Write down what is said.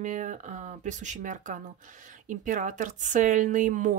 присущими аркану. Император цельный,